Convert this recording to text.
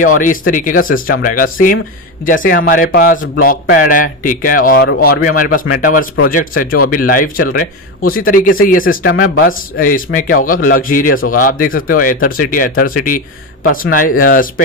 और इस तरीके का सिस्टम रहेगा। सेम जैसे हमारे पास ब्लॉक पैड है, ठीक है, और भी हमारे पास मेटावर्स प्रोजेक्ट्स है जो अभी लाइव चल रहे हैं, उसी तरीके से ये सिस्टम है, बस इसमें क्या होगा, लग्जरियस होगा। आप देख सकते हो एथर city personal.